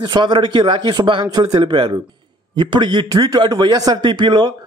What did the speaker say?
సోదరుడికి రాఖీ శుభాకాంక్షలు తెలిపారు. ఇప్పుడు ఈ ట్వీట్ అటు వైఎస్ఆర్టీపీలో